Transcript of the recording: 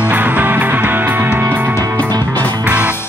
(no speech)